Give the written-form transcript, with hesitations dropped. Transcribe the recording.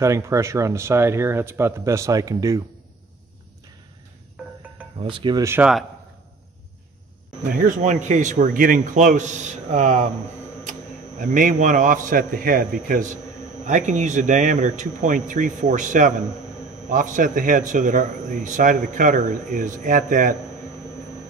Cutting pressure on the side here. That's about the best I can do. Let's give it a shot. Now here's one case where getting close, I may want to offset the head because I can use a diameter 2.347, offset the head so that the side of the cutter is at that